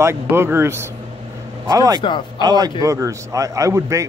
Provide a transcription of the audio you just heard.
Like boogers. I like boogers. I would bait.